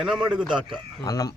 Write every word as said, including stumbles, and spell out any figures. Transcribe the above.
ఎనమడుగు దాకా. అన్నం.